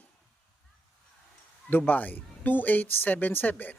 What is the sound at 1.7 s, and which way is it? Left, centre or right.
Speech, left.